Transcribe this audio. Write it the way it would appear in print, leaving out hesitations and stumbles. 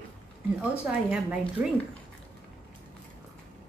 And also I have my drink.